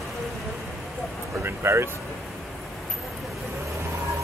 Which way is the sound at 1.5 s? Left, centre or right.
Right.